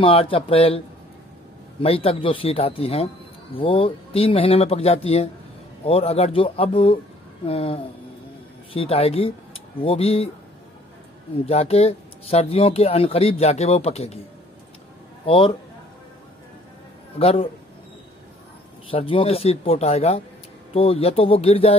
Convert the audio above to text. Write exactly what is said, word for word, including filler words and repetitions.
मार्च, अप्रैल, मई तक जो सीट आती हैं वो तीन महीने में पक जाती हैं। और अगर जो अब सीट आएगी वो भी जाके सर्दियों के अनकरीब जाके वो पकेगी। और अगर सर्दियों के सीट पोट आएगा तो या तो वो गिर जाए।